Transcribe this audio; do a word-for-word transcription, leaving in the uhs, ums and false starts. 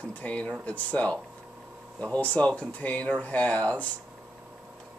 Container itself. The whole cell container has